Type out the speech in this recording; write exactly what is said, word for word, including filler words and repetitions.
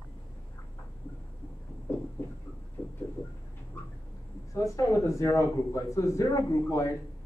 So let's start with a zero groupoid. So a zero groupoid.